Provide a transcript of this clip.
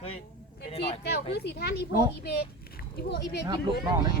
ชีพเจ้าคือสีท่านอีโพอีเบอีโพอีเบกิน ลูกน้องนะ